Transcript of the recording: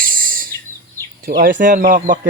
So ayos na yan mga kabakya.